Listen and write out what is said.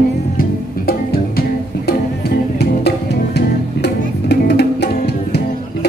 (no speech)